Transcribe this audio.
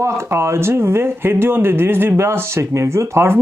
Oak ağacı ve hedion dediğimiz bir beyaz çiçek mevcut. Parfüm.